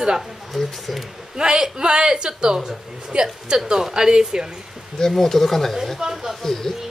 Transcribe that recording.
だ。 Oops。前ちょっと、いや、ちょっとあれですよね。でもう届かないよね。いい？